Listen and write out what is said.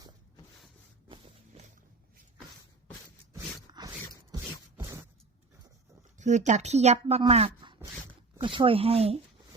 คือจากที่ยับมากๆ ก็ช่วยให้